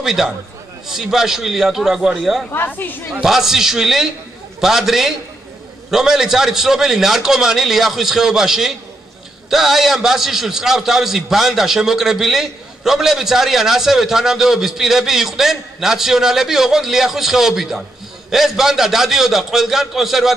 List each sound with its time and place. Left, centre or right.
0.0 s a man's voice: centre
2.5 s speech: left
3.1 s a man's voice: centre